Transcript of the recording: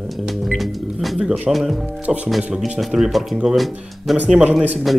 wygaszony, co w sumie jest logiczne w trybie parkingowym. Natomiast nie ma żadnej sygnalizacji.